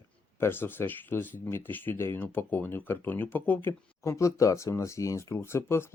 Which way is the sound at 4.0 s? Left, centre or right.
Left.